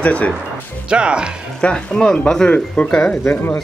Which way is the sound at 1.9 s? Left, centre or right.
Centre.